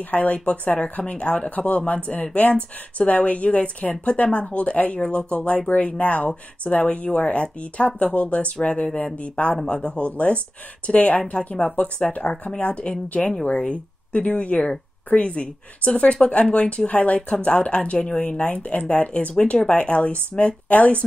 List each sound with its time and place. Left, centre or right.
0.0 s speech: left
3.1 s speech: left
13.2 s speech: centre
13.6 s speech: left
16.3 s speech: left
18.4 s speech: left